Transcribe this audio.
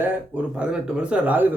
ஒரு 18 வருஷம் ராகு.